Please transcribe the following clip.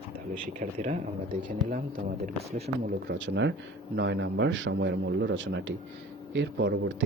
তাহলে শিক্ষার্থীরা, আমরা দেখে নিলাম তোমাদের বিশ্লেষণমূলক রচনার 9 নম্বর সময়ের মূল্য রচনাটি। এর পরবর্তী।